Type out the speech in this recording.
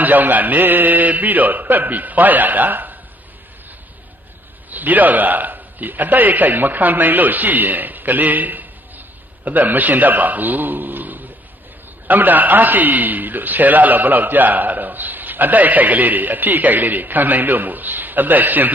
ကြောင်းကနေပြီးတော့ထွက်ပြီးဖွာရတာ။ဒီတော့ကဒီအတိုက်အခိုက်မခံနိုင်လို့ရှိရင်ကလေးအသက်မရှင်တတ်ပါဘူးတဲ့အမတန်အားရှိလို့10လလောက်ဘလောက်ကြာတော့အတိုက်အခိုက်ကလေးတွေအထိအခိုက်ကလေးတွေခံနိုင်လို့မို့အသက်ရှင်။